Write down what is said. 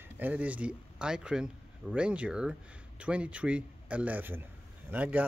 And it is the Icren Ranger 2311. And I got